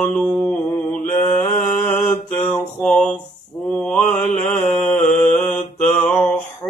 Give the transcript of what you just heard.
لا تخف ولا تحزن.